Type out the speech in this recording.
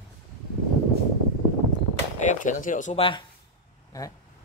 Em chuyển sang chế độ số 3. Đấy.